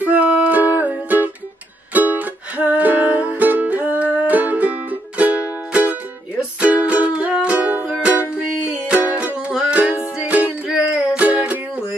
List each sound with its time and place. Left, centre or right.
0.0 s music: centre